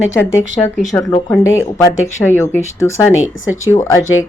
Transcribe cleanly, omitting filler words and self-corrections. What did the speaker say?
अध्यक्ष किशोर लोखंडे, उपाध्यक्ष योगेश दुसाने, सचिव अजय.